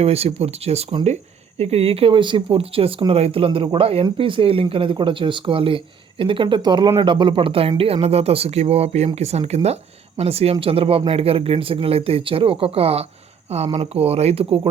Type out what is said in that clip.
KYC పూర్తి చేసుకోండి. ఇక ఈకేవైసీ పూర్తి చేసుకున్న రైతులందరూ కూడా ఎన్పిసిఐ లింక్ అనేది కూడా చేసుకోవాలి. ఎందుకంటే త్వరలోనే డబ్బులు పడతాయండి. అన్నదాత సుఖీభవ పిఎం కిసాన్ కింద మన సీఎం చంద్రబాబు నాయుడు గారు గ్రీన్ సిగ్నల్ అయితే ఇచ్చారు. ఒక్కొక్క మనకు రైతుకు కూడా.